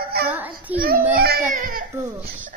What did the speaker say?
Party Murder Bush.